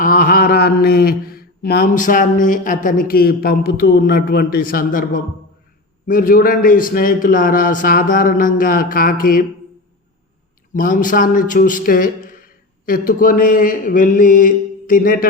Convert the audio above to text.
ఆహారాన్ని, మాంసాన్ని అతనికి పంపుతూ ఉన్నటువంటి సందర్భం. మీరు చూడండి స్నేహితులారా, సాధారణంగా కాకి మాంసాన్ని చూస్తే ఎత్తుకొని వెళ్ళి తినేట.